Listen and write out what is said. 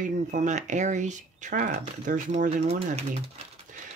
Reading for my Aries tribe. There's more than one of you.